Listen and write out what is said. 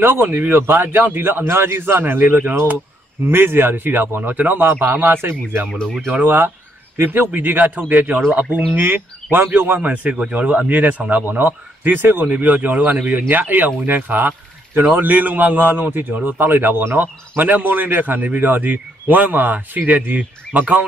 ကျွန်တော်ကိုနေပြီးတော့ ဘာကြောင့်ဒီလောက်အများကြီးစားနိုင်လဲလို့ ကျွန်တော်တို့မေးစရာရှိတာပေါ့နော်။ ကျွန်တော်မှဘာမှစိတ်ပူစရာမလိုဘူး။ ကျွန်တော်တို့ကဒီပြုတ်ပီတိကထုတ်တဲ့ ကျွန်တော်တို့အပူမြင်းဝမ်းပြုတ်ဝမ်းမှန်စစ်ကို ကျွန်တော်တို့အမြဲတမ်းဆောင်တာပေါ့နော်။ ဒီစစ်ကိုနေပြီးတော့ ကျွန်တော်တို့ကနေပြီးတော့ ညအိပ်အောင်ဝင်တဲ့အခါ ကျွန်တော်တို့လေးလုံးမှငါးလုံးအထိ ကျွန်တော်တို့တောက်လိုက်တာပေါ့နော်။ မနေ့မိုးလင်းတဲ့အခါနေပြီးတော့ ဒီဝမ်းမှာရှိတဲ့ဒီမကောင်း